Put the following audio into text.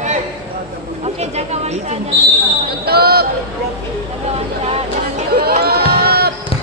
Okey, jaga wanca, jangan leka wanca. Tutup. Jaga wanca, jangan leka wanca.